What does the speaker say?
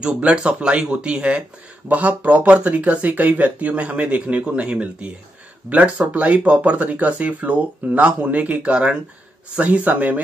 जो blood supply होती है वह प्रॉपर तरीका से कई व्यक्तियों में हमें देखने को नहीं मिलती है। Blood supply proper तरीका से फ्लो ना होने के कारण सही समय में।